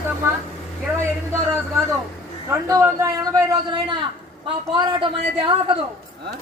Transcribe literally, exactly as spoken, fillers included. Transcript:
అమ్మా, ఇరవై ఎనిమిదో రోజు కాదు, రెండు వందల ఎనభై రోజులైనా మా పోరాటం అనేది ఆగదు.